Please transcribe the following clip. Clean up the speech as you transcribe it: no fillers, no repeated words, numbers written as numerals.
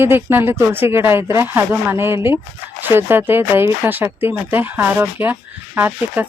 ಈ ದಿಕ್ಕಿನಲ್ಲಿ ತುಳಸಿ ಗಿಡ ಇದ್ದರೆ ಅದು ಮನೆಯಲ್ಲಿ ಶುದ್ಧತೆ, ದೈವಿಕ ಶಕ್ತಿ ಮತ್ತು ಆರೋಗ್ಯ, ಆರ್ಥಿಕ.